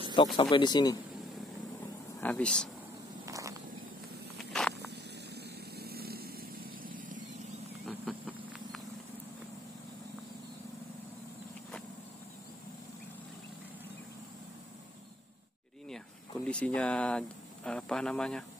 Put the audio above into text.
Stok sampai di sini habis. Jadi ini ya kondisinya, apa namanya,